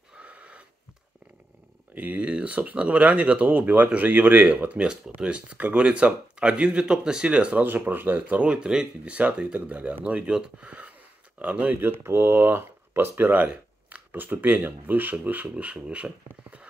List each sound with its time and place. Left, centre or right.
0.2 s wheeze: right
2.0 s speech: right
7.6 s speech: right
8.4 s speech: centre
11.8 s speech: right; by 16.1 s centre